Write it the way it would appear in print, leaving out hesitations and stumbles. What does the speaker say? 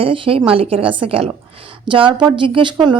সেই মালিকের কাছে গেল। যাওয়ার পর জিজ্ঞেস করলো।